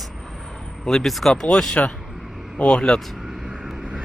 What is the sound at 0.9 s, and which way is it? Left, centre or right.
Speech, centre.